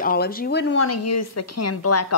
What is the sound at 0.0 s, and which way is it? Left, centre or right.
A woman's voice, left.